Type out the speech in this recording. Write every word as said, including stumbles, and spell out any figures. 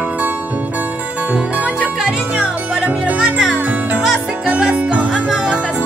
Con mucho cariño para mi hermana Rosy Carrasco, ama.